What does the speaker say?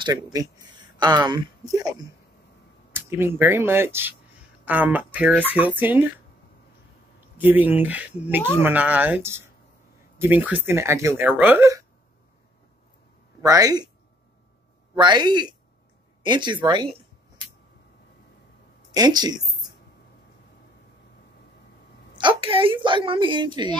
That movie. Yeah. Giving very much Paris Hilton, giving Nicki Minaj, giving Christina Aguilera. Right? Right? Inches, right? Inches. Okay, you like mommy inches.